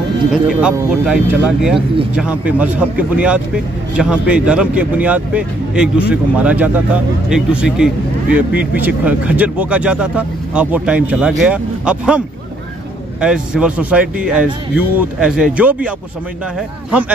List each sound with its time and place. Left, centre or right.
0.5 s speech: centre
13.2 s speech: centre